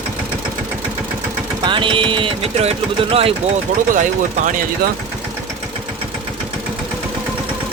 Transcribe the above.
પાણી મિત્રો એટલું બધું ન આવ્યું, બહુ થોડુંક જ આવ્યું હોય પાણી હજી તો.